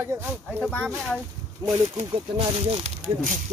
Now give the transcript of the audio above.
យើង ហើយធ្វើបាបហ៎ឪ មើលលោកគ្រូគាត់ចំណានយើង។